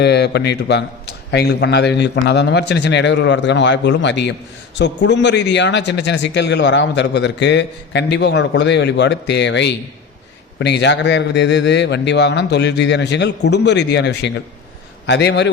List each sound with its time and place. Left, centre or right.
0.0 s a man's voice: left